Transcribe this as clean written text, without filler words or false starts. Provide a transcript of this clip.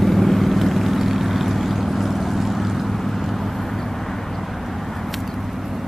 (no speech)